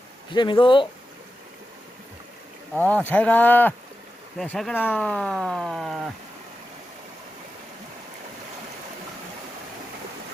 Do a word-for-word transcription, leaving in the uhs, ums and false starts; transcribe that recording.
피자미도. 어, 잘 가. 네, 잘 가라.